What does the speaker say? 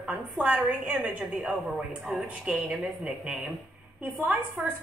Unflattering image of the overweight pooch gained him his nickname. He flies first.